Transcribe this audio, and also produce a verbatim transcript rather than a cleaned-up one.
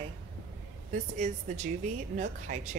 This is the Joovy Nook High Chair.